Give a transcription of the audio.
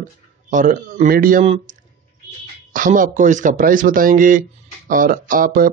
और मीडियम। हम आपको इसका प्राइस बताएंगे और आप।